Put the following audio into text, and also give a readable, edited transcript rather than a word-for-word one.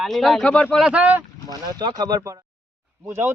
તને ખબર પડે છે? મને ચો ખબર પડે? હું જાઉં.